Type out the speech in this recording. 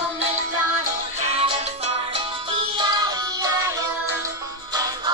MacDonald had a farm, E-I-E-I-O.